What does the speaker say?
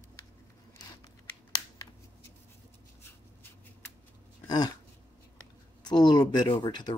It's a little bit over to the